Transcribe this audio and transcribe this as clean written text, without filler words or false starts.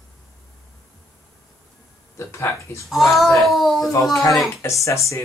The pack is right there. The Volcanic Assassin.